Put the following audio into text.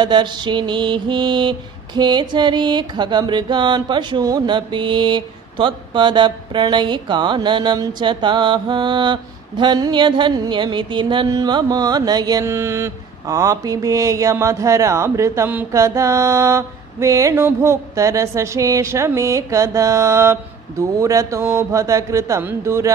दर्शिनीः खेचरी खगमृगान् पशूनपि त्वत्पदप्रणयिकाननं च ताः धन्यधन्यमिति नन्वमानयन्। आपिबेयमधरामृतं कदा वेणुभुक्तरसशेषमेकदा दूरतो भतकृतं।